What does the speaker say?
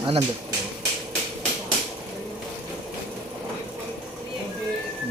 Ah, number 4.